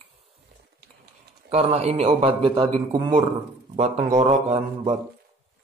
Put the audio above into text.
Karena ini obat betadine kumur buat tenggorokan, buat.